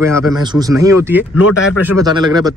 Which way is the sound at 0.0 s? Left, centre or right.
Centre.